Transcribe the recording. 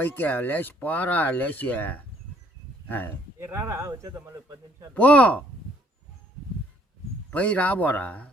పైకి లేచి పోరా, లేచి. పో, పోయి రాబోరా.